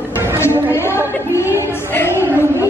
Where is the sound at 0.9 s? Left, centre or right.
Left.